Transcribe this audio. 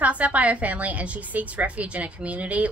Cast out by her family, and she seeks refuge in a community